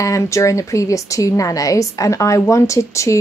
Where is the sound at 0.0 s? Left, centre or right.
Left.